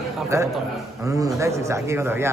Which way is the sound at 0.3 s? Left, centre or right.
Centre.